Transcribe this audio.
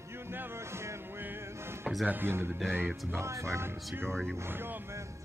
Because at the end of the day, it's about finding the cigar you want.